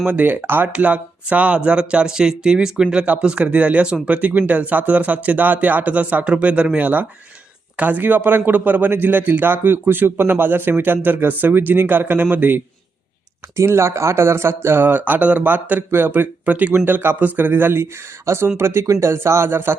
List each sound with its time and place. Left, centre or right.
0.0 s a man's voice: right
0.7 s a man's voice: centre
13.6 s a man's voice: right